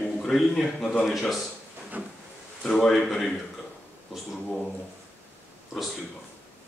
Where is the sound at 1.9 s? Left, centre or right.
Right.